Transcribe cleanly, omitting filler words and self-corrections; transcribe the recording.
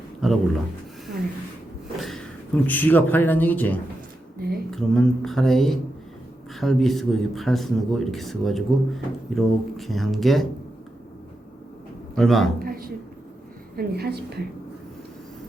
알아볼라. 아래. 그럼 G가 8이란 얘기지? 네. 그러면 8A, 8B 쓰고 여기 8 쓰고 이렇게 쓰고 가지고 이렇게 한 게 얼마? 80 아니 48.